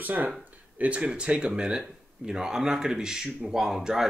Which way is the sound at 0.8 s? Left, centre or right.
Right.